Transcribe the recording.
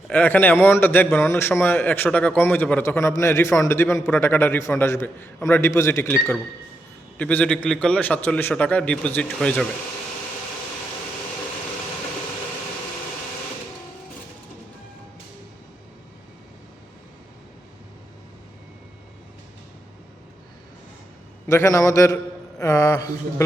এখানে অ্যামাউন্টটা দেখবেন, অনেক সময় 100 টাকা কম হইতে পারে, তখন আপনি রিফান্ড দিবেন, পুরো টাকাটা রিফান্ড আসবে। আমরা ডিপোজিটে ক্লিক করব। ডিপোজিটে ক্লিক করলে 4700 টাকা ডিপোজিট হয়ে যাবে। দেখেন আমাদের।